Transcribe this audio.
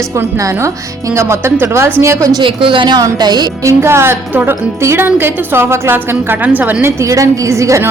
చేసుకుంటున్నాను. ఇంకా మొత్తం తుడవాల్సినవి కొంచెం ఎక్కువగానే ఉంటాయి. ఇంకా తీయడానికి అయితే సోఫా క్లాత్ కానీ కర్టన్స్ అవన్నీ తీయడానికి ఈజీగానే.